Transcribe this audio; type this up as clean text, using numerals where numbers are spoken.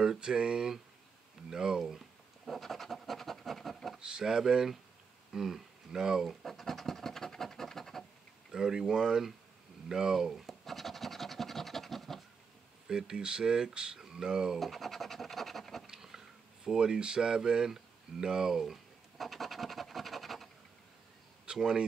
13, no. 7, no. 31, no. 56, no. 47, no. 20.